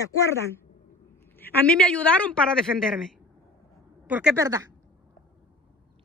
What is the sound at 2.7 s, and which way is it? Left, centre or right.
Speech, centre.